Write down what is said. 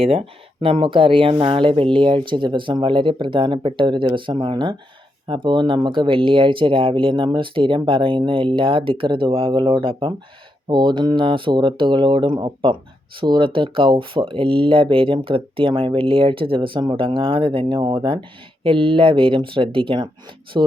നമുക്കറിയാം, നാളെ വെള്ളിയാഴ്ച ദിവസം വളരെ പ്രധാനപ്പെട്ട ഒരു ദിവസമാണ്. അപ്പോൾ നമുക്ക് വെള്ളിയാഴ്ച രാവിലെ നമ്മൾ സ്ഥിരം പറയുന്ന എല്ലാ ദിക്ർ ദുആകളോടൊപ്പം ഓതുന്ന സൂറത്തുകളോടും ഒപ്പം സൂറത്ത് കഹ്ഫ് എല്ലാ പേരും കൃത്യമായി വെള്ളിയാഴ്ച ദിവസം മുടങ്ങാതെ തന്നെ ഓതാൻ എല്ലാവരും ശ്രദ്ധിക്കണം.